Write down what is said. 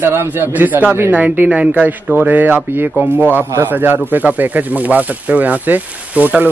आराम से। जिसका भी 99 का स्टोर है, आप ये कॉम्बो आप 10,000 रुपए का पैकेज मंगवा सकते हो यहाँ से। टोटल।